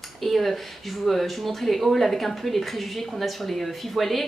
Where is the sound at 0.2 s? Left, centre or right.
Centre.